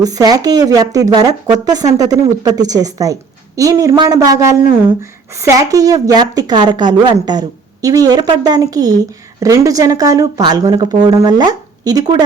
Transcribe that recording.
శాఖీయ వ్యాప్తి ద్వారా కొత్త సంతతిని ఉత్పత్తి చేస్తాయి. ఈ నిర్మాణ భాగాలను శాఖీయ వ్యాప్తి కారకాలు అంటారు. ఇవి ఏర్పడడానికి రెండు జనకాలు పాల్గొనకపోవడం వల్ల ఇది కూడా.